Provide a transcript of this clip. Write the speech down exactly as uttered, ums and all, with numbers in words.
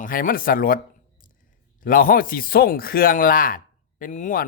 ให้มันสลด เราเฮาสิส่งเครื่องลาดเป็นงัว